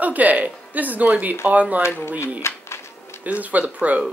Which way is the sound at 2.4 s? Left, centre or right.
Left.